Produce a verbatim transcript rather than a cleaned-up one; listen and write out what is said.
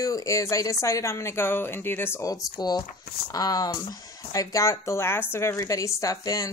Is I decided I'm gonna go and do this old school. Um, I've got the last of everybody's stuff in.